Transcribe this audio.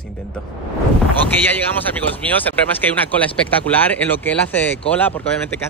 Intento. Ok, ya llegamos, amigos míos. El problema es que hay una cola espectacular en lo que él hace cola, porque obviamente que